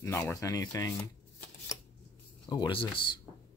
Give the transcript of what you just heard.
Not worth anything. Oh, what is this?